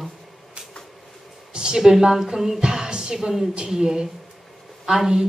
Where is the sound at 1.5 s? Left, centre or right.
Right.